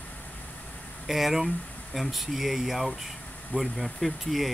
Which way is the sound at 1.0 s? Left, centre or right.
Centre.